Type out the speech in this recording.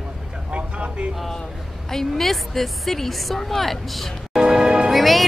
I miss this city so much. We made